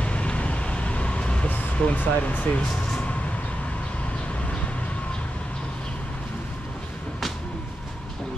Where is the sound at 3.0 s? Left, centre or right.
Left.